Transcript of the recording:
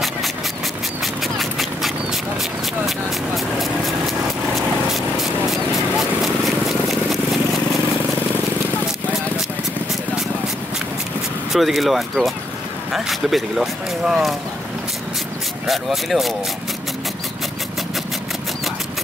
Trok 1 kilo kan, trok. Hah? Leubeh 1 kilo. Oh. Rak 2 kilo.